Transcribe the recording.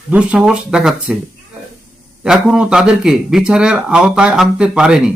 দুঃসাহস দেখাচ্ছে। এখনও তাদেরকে বিচারের আওতায় আনতে পারেনি।